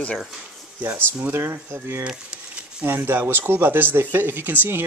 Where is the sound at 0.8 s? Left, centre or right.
Right.